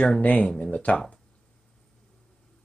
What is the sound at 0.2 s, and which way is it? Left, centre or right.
Speech, left.